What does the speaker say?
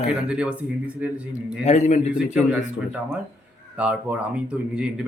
অঞ্জলি আবাসি Hindi serial যে Arrangement তুমি changes অ্যারেঞ্জমেন্টটা আমার। তারপর আমি তো নিজে।